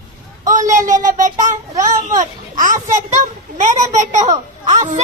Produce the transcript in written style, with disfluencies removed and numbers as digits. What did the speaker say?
ओ ले ले ले बेटा, रो मत, आज से तुम मेरे बेटे हो, आज से।